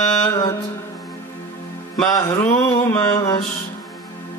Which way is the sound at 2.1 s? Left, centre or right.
Centre.